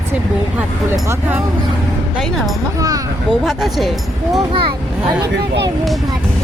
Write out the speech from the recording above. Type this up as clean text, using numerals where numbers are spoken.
আছে বউ ভাত বলে কথা, তাই না মামা? হ্যাঁ। বউ ভাত আছে। বউ ভাত, অনেক রকমের বউ ভাত।